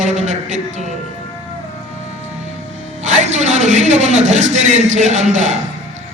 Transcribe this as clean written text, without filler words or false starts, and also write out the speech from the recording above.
ನಟ್ಟಿತ್ತು. ಆಯ್ತು, ನಾನು ಲಿಂಗವನ್ನ ಧರಿಸ್ತೇನೆ ಅಂತ ಹೇಳಿ ಅಂದ.